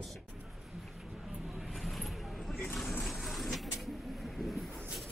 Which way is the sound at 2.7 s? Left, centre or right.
Centre.